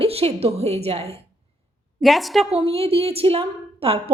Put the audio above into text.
সেদ্ধ হয়ে যায়। গ্যাসটা কমিয়ে দিয়েছিলাম, তারপর।